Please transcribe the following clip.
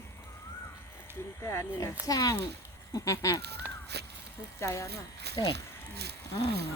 กิ๋นแต่อันนี้นะ ช่าง ถูกใจ๋เอาน่ะ เต้ อ๋อ